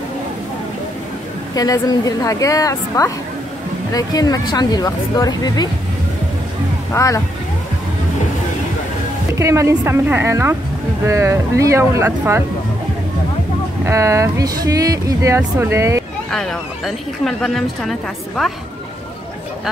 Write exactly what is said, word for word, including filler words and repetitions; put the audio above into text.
كان لازم ندير لها كاع الصباح لكن ما كاش عندي الوقت. دوري حبيبي. Voilà الكريمة اللي نستعملها أنا ليا والأطفال، آه Vichy Idéal Soleil. Alors نحكي لكم على البرنامج تاعنا تاع الصباح.